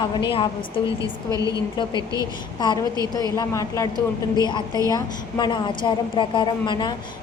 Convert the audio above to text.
అవని ఆ వస్తువులు తీసుకువెళ్ళి ఇంట్లో పెట్టి పార్వతీతో ఇలా మాట్లాడుతూ ఉంటుంది. అత్తయ్య, మన ఆచారం ప్రకారం మన.